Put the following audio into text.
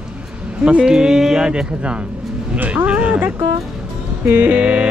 Parce qu'il y a des raisins. Ah, d'accord. へ。